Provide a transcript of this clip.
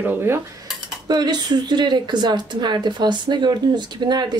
Oluyor. Böyle süzdürerek kızarttım her defasında. Gördüğünüz gibi neredeyse.